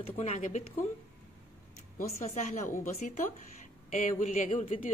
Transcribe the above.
تكون عجبتكم، وصفة سهلة وبسيطة. واللي يعجبه الفيديو.